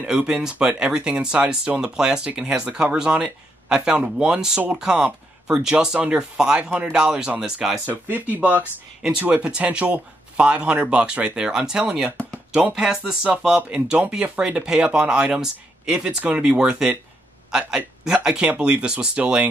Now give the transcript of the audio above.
Opens, but everything inside is still in the plastic and has the covers on it. I found one sold comp for just under $500 on this guy. So 50 bucks into a potential 500 bucks right there. I'm telling you, don't pass this stuff up and don't be afraid to pay up on items if it's going to be worth it. I can't believe this was still laying.